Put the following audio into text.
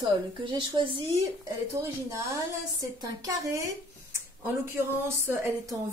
Toile que j'ai choisie, elle est originale, c'est un carré. En l'occurrence, elle est en